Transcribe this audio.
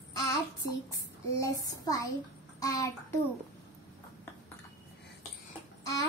Add 6, less 5, add 2. Add